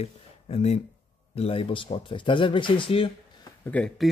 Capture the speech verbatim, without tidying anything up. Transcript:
And then the label spot face. Does that make sense to you? Okay, please.